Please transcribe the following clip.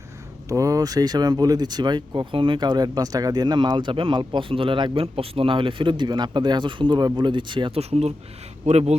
তো সেই হিসাবে আমি বলে দিচ্ছি ভাই, কখনোই কারো অ্যাডভান্স টাকা দিয়ে না, মাল যাবে, মাল পছন্দ হলে রাখবেন, পছন্দ না হলে ফেরত দিবেন। আপনাদের এত সুন্দরভাবে বলে দিচ্ছি, এত সুন্দর করে বল।